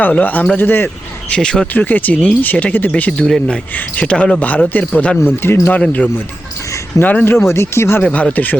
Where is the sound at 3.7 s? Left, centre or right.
Left.